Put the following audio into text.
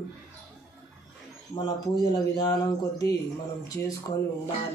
మన పూజల విధానం కొద్దీ మనం చేసుకొని ఉండాలి.